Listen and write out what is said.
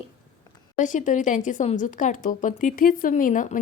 कशी तरी त्यांची समजूत काढतो. पण तिथेच मीनं.